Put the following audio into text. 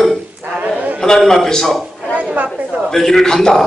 하나님 앞에서 내 길을 간다.